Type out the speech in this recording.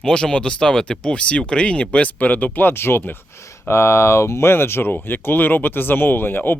Можемо доставити по всій Україні без передоплат жодних. Менеджеру, як коли робите замовлення,